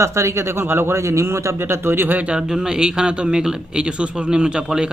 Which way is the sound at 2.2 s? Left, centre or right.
Centre.